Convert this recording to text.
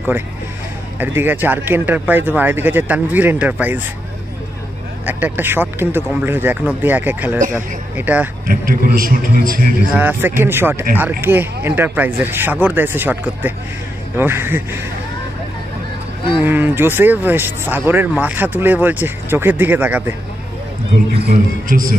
করে। একদিকে আছে আর কে এন্টারপ্রাইজ এবং আরেকদিকে আছে তানভীর এন্টারপ্রাইজ। একটা একটা শট কিন্তু কমপ্লিট হয়েছে এখন অব্দি, এক এক খেলার রেজাল্ট। এটা একটা করে শট হয়েছে। সেকেন্ড শট আর কে এন্টারপ্রাইজের, সাগর দা এসে শট করতে এবং জোসেফ সাগরের মাথা তুলে বলছে চোখের দিকে তাকাতে। Goalkeeper Joseph.